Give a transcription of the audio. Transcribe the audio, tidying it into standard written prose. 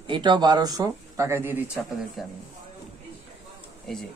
এটাও 1200 টাকায় দিয়ে দিচ্ছি আপনাদেরকে আমি। এই যে।